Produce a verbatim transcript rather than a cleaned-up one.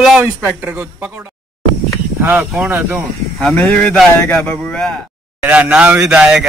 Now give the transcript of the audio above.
बुलाओ इंस्पेक्टर को, पकड़ो। हाँ, कौन है तुम? हम ही विधायक है बबुआ, मेरा नाम विधायक।